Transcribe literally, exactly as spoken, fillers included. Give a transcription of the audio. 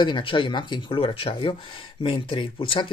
In acciaio ma anche in colore acciaio, mentre il pulsante.